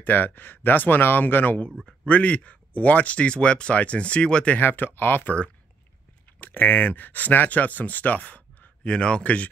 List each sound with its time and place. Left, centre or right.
0.0 s speech: left
4.6 s speech: left
6.4 s speech: left
8.9 s speech: centre